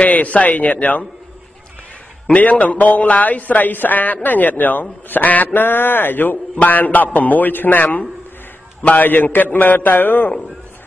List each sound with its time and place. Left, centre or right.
0.0 s a man's voice: left
2.6 s a woman's voice: left
6.5 s a woman's voice: left